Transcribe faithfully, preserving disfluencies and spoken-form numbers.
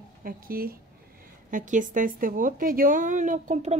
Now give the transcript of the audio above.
Aquí, aquí está este bote. Yo no compro.